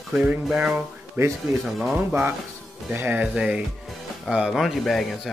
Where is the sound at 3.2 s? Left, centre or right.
Centre.